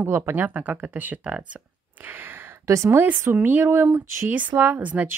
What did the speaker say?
Было понятно, как это считается. То есть мы суммируем числа, значения.